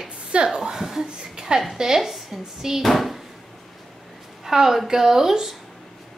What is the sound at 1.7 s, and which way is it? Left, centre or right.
Speech, centre.